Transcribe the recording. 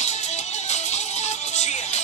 Yeah.